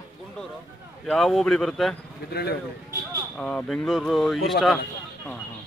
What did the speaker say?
ಯಾವ ಹೋಬಳಿ ಬರುತ್ತೆ? ಬೆಂಗಳೂರು ಈಸ್ಟಾ? ಹಾಂ ಹಾಂ.